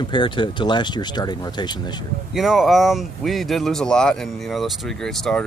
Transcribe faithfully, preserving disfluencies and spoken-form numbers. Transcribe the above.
Compared to, to last year's starting rotation this year? You know, um, we did lose a lot, and you know those three great starters.